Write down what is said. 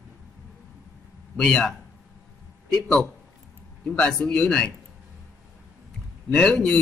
Bây giờ tiếp tục chúng ta xuống dưới này, nếu như.